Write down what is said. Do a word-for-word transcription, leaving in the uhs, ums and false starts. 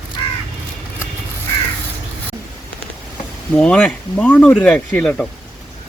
മോനെ, മണം ഒരു രക്ഷയില്ല കേട്ടോ.